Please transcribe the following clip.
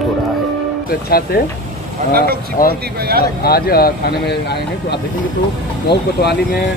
हो रहा है। तो अच्छा से और आज थाने में आए हैं तो आप देखेंगे तो मऊ कोतवाली में।